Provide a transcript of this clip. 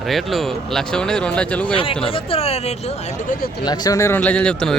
రేట్లు లక్ష ఉండేది 2 లక్షలు చెప్తున్నారు. రేట్లు. లక్ష ఉండేది 2 లక్షలు చెప్తున్నారు.